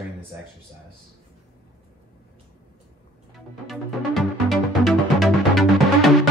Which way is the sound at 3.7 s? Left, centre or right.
Centre.